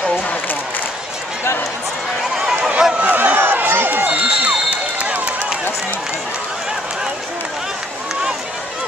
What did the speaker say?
Oh my god. You got an Instagram? Jacob Nation. Best name ever.